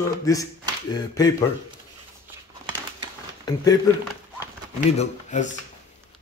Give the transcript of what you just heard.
This paper and paper middle has.